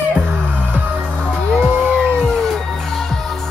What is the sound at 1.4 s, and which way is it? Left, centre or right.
Music, centre.